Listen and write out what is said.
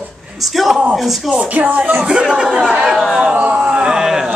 Skillet and Skullet. Skillet and Skullet. Yeah.